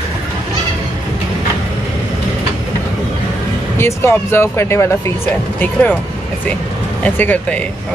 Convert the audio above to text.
ये इसका ऑब्जर्व करने वाला फेस है, देख रहे हो, ऐसे ऐसे करता है।